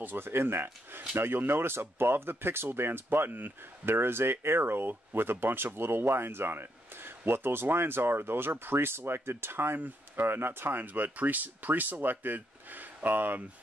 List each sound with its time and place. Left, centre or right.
0.0 s speech: right